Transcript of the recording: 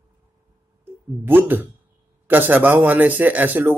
बुध का स्वभाव आने से ऐसे लोगों।